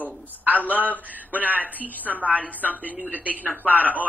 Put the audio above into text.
I love when I teach somebody something new that they can apply to all.